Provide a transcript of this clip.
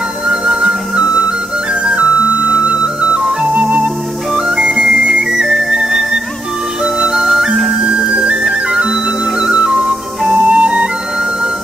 (no speech)